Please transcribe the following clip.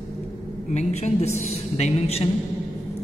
Mention this dimension.